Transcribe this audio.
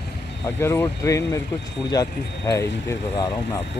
अगर वो ट्रेन मेरे को छूट जाती है, इनके बता रहा हूँ मैं आपको।